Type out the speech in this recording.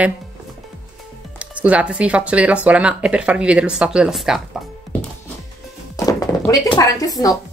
Scusate se vi faccio vedere la suola, ma è per farvi vedere lo stato della scarpa. Volete fare anche snow?